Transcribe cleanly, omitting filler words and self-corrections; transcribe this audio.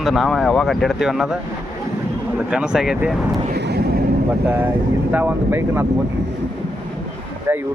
ನಾವು ಯಾವಾಗ ಅಡ್ಡಾಡ್ತೀವಿ ಅನ್ನೋದು ಒಂದು ಕನಸಾಗೈತಿ. ಬಟ್ ಇಂಥ ಒಂದು ಬೈಕ್ ನಾ ತೊಗೊಂತೀನಿ.